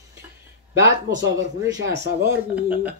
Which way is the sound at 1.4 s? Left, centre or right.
Right.